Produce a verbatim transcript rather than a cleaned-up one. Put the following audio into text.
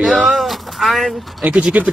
No, I'm. And could you get the